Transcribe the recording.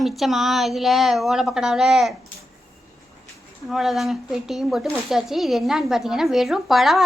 மிச்சமாக இதில் ஓலை பக்கடாவில் அவ்வளோதாங்க. பெட்டியும் போட்டு முடிச்சாச்சு. இது என்னன்னு பார்த்தீங்கன்னா வெறும் பழம்.